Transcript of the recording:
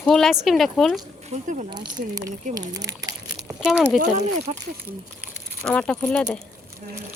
খোল আইসক্রিমটা খোল। খুলতে হবে না, আইসক্রিম যেন কেমন না। কেমন ভিতরে? আমি পারতেছি না। আমারটা খুললে দে।